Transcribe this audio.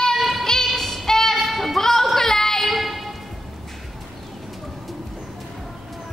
M, X, F, gebroken lijn.